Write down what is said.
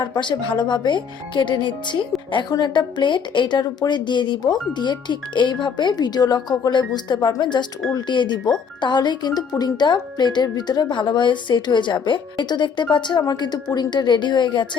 চারপাশে ভালোভাবে কেটে নিচ্ছি। এখন একটা প্লেট এইটার উপরে দিয়ে দিব, দিয়ে ঠিক এইভাবে ভিডিও লক্ষ্য করলে বুঝতে পারবেন, জাস্ট উল্টিয়ে দিব, তাহলেই কিন্তু পুডিংটা প্লেটের ভিতরে ভালোভাবে সেট হয়ে যাবে। এই তো দেখতে পাচ্ছেন আমার কিন্তু পুডিংটা রেডি হয়ে গেছে।